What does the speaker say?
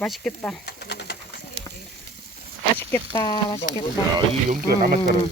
맛있겠다. 맛있겠다. 맛있겠다. 야, 이 연기가 남았잖아요.